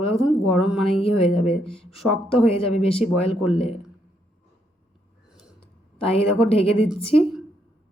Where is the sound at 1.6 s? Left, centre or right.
Centre.